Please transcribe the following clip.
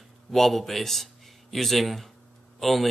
wobble bass using only